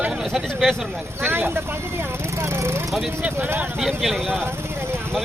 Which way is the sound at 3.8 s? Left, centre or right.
Centre.